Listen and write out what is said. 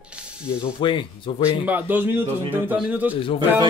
Y eso fue. Chimba, 2 minutos, son 30 minutos. Eso fue.